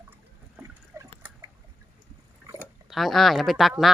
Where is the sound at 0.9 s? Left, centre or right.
Right.